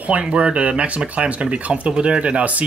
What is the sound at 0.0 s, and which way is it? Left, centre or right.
Speech, right.